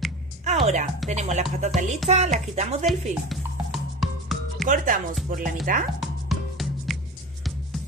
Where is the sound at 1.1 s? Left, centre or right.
Right.